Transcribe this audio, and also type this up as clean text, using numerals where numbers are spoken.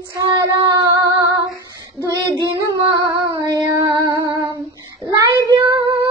छारा दुई दिन माया। लाइब्यु।